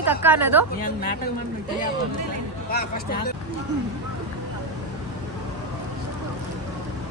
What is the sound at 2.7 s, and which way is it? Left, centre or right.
Speech, left.